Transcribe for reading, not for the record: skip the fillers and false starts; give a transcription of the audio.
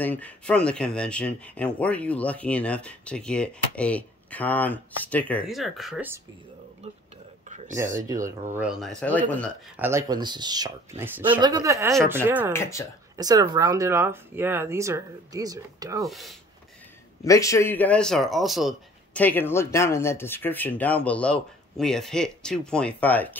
From the convention, and were you lucky enough to get a con sticker? These are crispy though. Look at that crisp. Yeah, they do look real nice. I like when this is sharp, nice and sharp. Look at the edge, sharp enough to catch ya. Instead of rounded off. Yeah, these are dope. Make sure you guys are also taking a look down in that description down below. We have hit 2.5K.